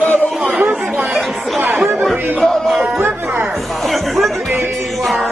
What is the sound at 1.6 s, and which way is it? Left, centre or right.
Chatter, right.